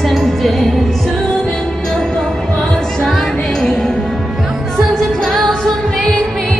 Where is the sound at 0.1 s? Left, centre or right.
Centre.